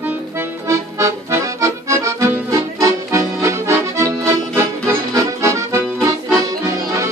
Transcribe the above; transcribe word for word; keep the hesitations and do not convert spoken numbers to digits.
(no speech)